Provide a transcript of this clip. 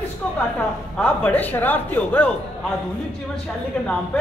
किसको काटा? आप बड़े शरारती हो गए हो। आधुनिक जीवन शैली के नाम पे।